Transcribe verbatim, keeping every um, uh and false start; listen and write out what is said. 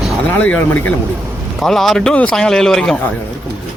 அதனால ஏழு மணிக்கெல்லாம் முடியும். காலைல ஆறு டு சாயங்காலம் ஏழு வரைக்கும். ஆ, ஏழு வரைக்கும் முடியும்.